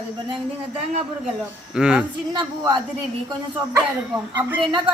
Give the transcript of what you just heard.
இப்போ நீங்கள் தேங்காய் பொருட்கள் சின்ன பூவா திருவி கொஞ்சம் சொப்டா இருக்கும். அப்படி என்ன?